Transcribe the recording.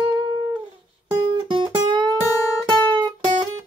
(no speech)